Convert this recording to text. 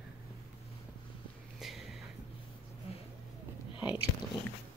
Hi, Jimmy.